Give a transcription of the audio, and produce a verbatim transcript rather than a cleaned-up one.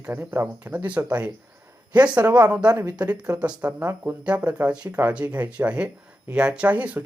ठिकाणी प्रामुख्यानं दिसत आहे. हे सर्व अनुदान वितरित करत असताना कोणत्या प्रकारची काळजी घ्यायची आहे याच्याही सूचना.